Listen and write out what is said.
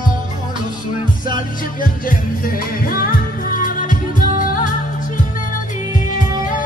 Sul salice piangente cantava le più dolci melodie.